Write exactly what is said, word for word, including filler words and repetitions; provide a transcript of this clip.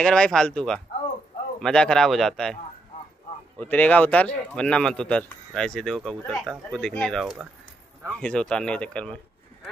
अगर भाई फालतू का मज़ा ख़राब हो जाता है। उतरेगा उतर, वरना मत उतर। ऐसे देखो कबूतर था, आपको दिख नहीं रहा होगा इसे उतारने के चक्कर में।